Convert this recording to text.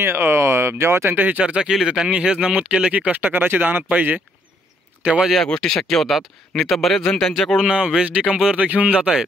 जेव्हा त्यांच्याशी चर्चा केली तर त्यांनी हेच नमूद केलं की कष्ट करायची दानत पाहिजे, तेव्हा या गोष्टी शक्य होतात. नाही तर बरेच जण त्यांच्याकडून वेस्ट डिकम्पोजर तर घेऊन जात आहेत.